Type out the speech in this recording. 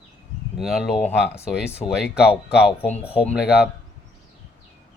เนื้อโลหะสวยๆ เก่าๆ คมๆ เลยครับ